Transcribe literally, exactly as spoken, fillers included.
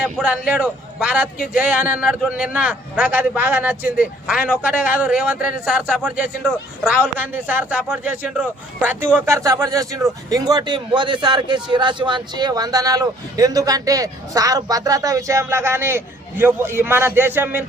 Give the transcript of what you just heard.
ఎప్పుడు అనలేడు. భారత్ కి జై అని అన్నాడు చూడు నిన్న, నాకు అది బాగా నచ్చింది. ఆయన ఒక్కటే కాదు, రేవంత్ రెడ్డి సార్ సపోర్ట్ చేసిండ్రు, రాహుల్ గాంధీ సార్ సపోర్ట్ చేసిండ్రు, ప్రతి ఒక్కరు సపోర్ట్ చేసిండ్రు. ఇంకోటి మోదీ సార్కి శిరస్సు వంచి వందనాలు. ఎందుకంటే సార్ భద్రత విషయంలో కానీ మన దేశం మీద.